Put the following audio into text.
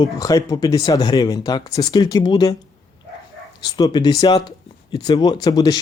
Хай по 50 гривень, так? Це скільки буде? 150, і це буде.